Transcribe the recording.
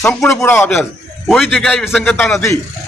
સંપૂર્ણ પુરાવા આપ્યા છે. કોઈ જગ્યાએ વિસંગતતા નથી.